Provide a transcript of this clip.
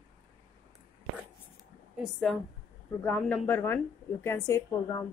It's program number 1. You can say program.